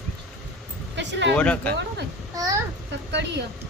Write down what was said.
कशी लागली? गोड का? गोड आहे का कढी आहे?